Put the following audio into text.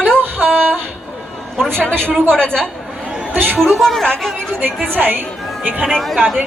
চলো অনুষ্ঠানটা শুরু করা যাক। তো শুরু করার আগে আমি একটু দেখতে চাই এখানে কাদের।